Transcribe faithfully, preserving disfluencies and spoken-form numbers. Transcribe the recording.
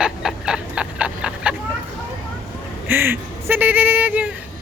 เส้นเดียว